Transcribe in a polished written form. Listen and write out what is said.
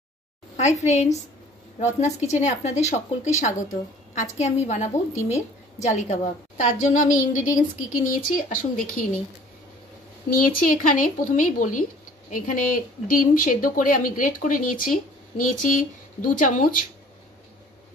Hi friends, Ratna's কিচেনে আপনাদের সকলকে স্বাগত। আজকে আমি বানাবো ডিমের জালি কাবাব। তার জন্য আমি ইনগ্রিডিয়েন্টস কী কী নিয়েছি আসুন দেখিয়ে নিই। নিয়েছি এখানে প্রথমেই বলি, এখানে ডিম সেদ্ধ করে আমি গ্রেট করে নিয়েছি। নিয়েছি 2 চামচ।